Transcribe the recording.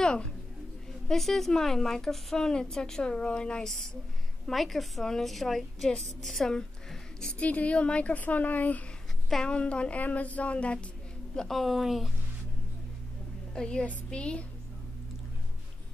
So, this is my microphone. It's actually a really nice microphone. It's like just some studio microphone I found on Amazon. That's the only a USB.